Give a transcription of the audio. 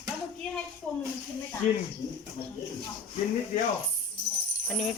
แล้วเมื่อกี้ให้พวงนึงมันกินไหมจ๊ะ กิน กินนิดเดียว วันนี้